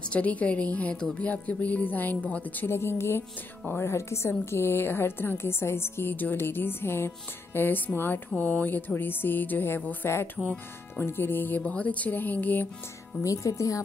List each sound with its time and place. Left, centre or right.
0.0 s a woman's voice: left
1.1 s music: left
2.6 s a woman's voice: left
3.8 s a woman's voice: left
4.3 s a woman's voice: left
7.5 s music: left
10.0 s a woman's voice: left
11.6 s music: left
13.2 s speech: left